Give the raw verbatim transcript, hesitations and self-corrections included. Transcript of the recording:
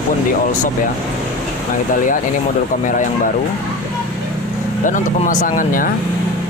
Pun di all shop ya. Nah, kita lihat ini modul kamera yang baru. Dan untuk pemasangannya.